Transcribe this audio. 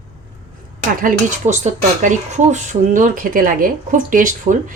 কাঁঠাল বীজ পোস্তর তরকারি খুব সুন্দর খেতে লাগে, খুব টেস্টফুল।